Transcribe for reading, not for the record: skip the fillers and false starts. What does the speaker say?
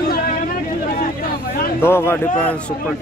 2 का defence super.